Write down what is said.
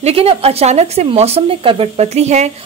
लेकिन अब अचानक से मौसम ने करवट बदली है।